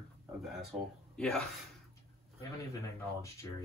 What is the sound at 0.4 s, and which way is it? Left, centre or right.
Speech, centre.